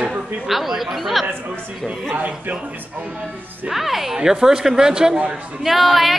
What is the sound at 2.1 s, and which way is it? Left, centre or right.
Speech, right.